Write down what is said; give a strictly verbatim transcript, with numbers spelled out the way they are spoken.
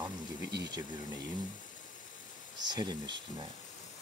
Gibi iyice bürüneyim, serin üstüne.